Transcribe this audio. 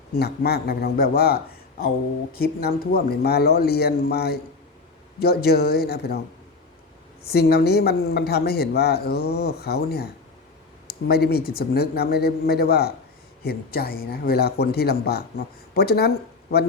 หนักมากนะพี่น้อง แบบว่าเอาคลิปน้ำท่วมเนี่ยมาล้อเลียน มาเยาะเย้ยนะพี่น้อง สิ่งเหล่านี้มันทำให้เห็นว่าเขาเนี่ยไม่ได้มีจิตสำนึกนะ ไม่ได้ว่าเห็นใจนะ เวลาคนที่ลำบากเนาะ เพราะฉะนั้นวัน